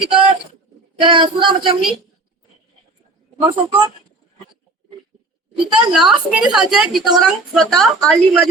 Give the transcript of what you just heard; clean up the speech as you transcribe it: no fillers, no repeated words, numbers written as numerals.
Kita sudah macam ni. Masuk court. Kita last minute saja kita orang sudah tahu ahli.